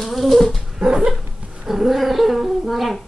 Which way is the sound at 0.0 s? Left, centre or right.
Centre.